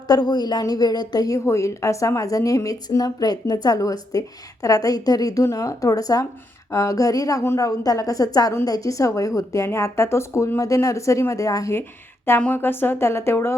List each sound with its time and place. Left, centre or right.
0.1 s speech: left
0.6 s speech: left
1.5 s a woman's voice: left
11.7 s a woman's voice: left